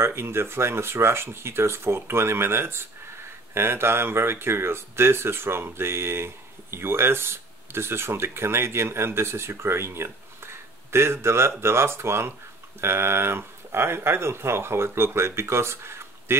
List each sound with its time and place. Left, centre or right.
0.0 s speech: right